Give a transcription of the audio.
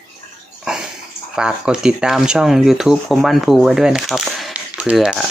ฝากกดติดตามช่อง YouTube คมบ้านภูไว้ด้วยนะครับ เพื่อ